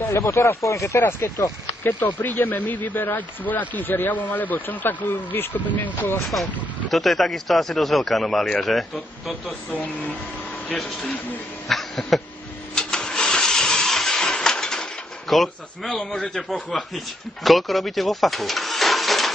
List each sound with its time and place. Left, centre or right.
0.1 s speech: left
1.8 s speech: left
6.9 s speech: centre
10.7 s a man's voice: centre
11.7 s a sound: centre
16.0 s a man's voice: centre
16.4 s speech: centre